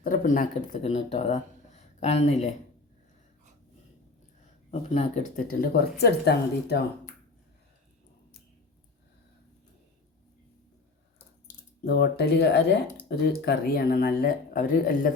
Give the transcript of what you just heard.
ഇത്ര പിണ്ണാക്ക് എടുത്തിട്ടുണ്ട് കേട്ടോ. അതാ കാണുന്നില്ലേ, പിണ്ണാക്ക് എടുത്തിട്ടുണ്ട്. കുറച്ചെടുത്താൽ മതി കേട്ടോ. ഇത് ഹോട്ടലുകാരെ ഒരു കറിയാണ്. നല്ല അവർ എല്ലാ.